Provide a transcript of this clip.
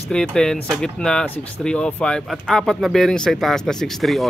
6310, sa gitna 6305, at apat na bearing sa itaas na 6307.